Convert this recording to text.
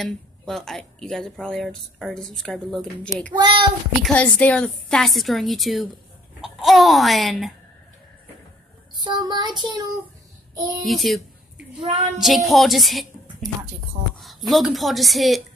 Well, you guys are probably already subscribed to Logan and Jake. Well, because they are the fastest growing YouTube on. So my channel is YouTube. Jake Paul just hit, not Jake Paul. Logan Paul just hit.